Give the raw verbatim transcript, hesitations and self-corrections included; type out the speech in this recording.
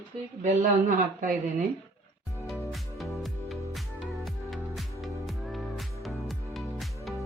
ಬೆಲ್ಲವನ್ನು ಹಾಕ್ತಾ ಇದ್ದೇನೆ.